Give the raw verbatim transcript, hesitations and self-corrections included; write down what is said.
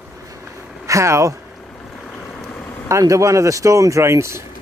How under one of the storm drains.